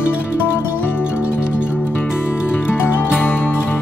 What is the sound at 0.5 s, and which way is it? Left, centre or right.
Music, left.